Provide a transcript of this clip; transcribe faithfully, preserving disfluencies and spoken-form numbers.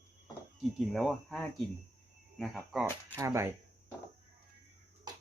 กี่กิ่งแล้วอ่ะห้ากิ่ง นะครับ ก็ห้าใบ